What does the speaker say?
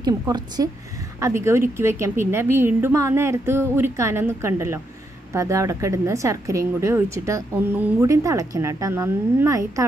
കുറച്ച് അധികം ഉരുക്കി വെക്കാം, പിന്നെ വീണ്ടും ആ നേരത്ത് ഉരുക്കാനൊന്നും നിൽക്കണ്ടല്ലോ. അപ്പം അത് അവിടെ കിടന്ന് ശർക്കരയും കൂടി ഒഴിച്ചിട്ട് ഒന്നും കൂടി തിളയ്ക്കണം കേട്ടോ. നന്നായി.